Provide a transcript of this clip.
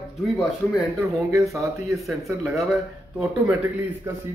जो ही वॉशरूम में एंटर होंगे साथ ही ये सेंसर लगा हुआ है तो ऑटोमेटिकली इसका सीट।